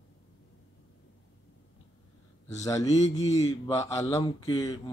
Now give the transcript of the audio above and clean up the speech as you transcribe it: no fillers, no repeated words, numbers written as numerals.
ځلیږي به عالم کې.